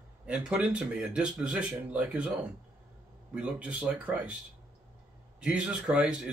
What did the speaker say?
and put into me a disposition like his own. We look just like Christ. Jesus Christ is